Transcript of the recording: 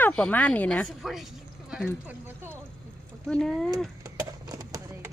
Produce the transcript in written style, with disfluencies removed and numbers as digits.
ประมาณนี้นะ พูดนะ